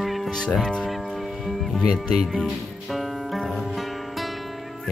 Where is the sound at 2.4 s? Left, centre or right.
Centre.